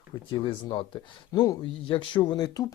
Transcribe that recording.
Хотіли знати. Ну, якщо вони тупо.